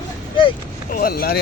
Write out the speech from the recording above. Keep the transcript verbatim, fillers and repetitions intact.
ও আল্লাহ রে।